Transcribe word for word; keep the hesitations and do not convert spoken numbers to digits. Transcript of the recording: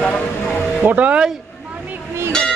কটায়?